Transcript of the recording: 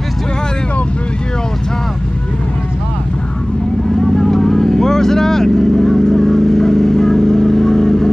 It's too hot. We go through here all the time, even when it's hot. Where was it at?